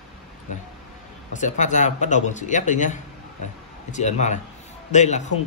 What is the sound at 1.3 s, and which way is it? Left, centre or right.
A man's voice, centre.